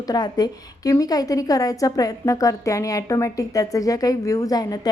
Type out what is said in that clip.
राहते की मी काहीतरी करायचा प्रयत्न करते आणि ॲटोमॅटिक त्याचं जे काही व्ह्यूज आहे ना, ते.